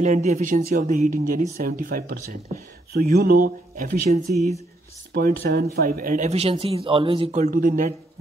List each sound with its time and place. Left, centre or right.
0.0 s speech: right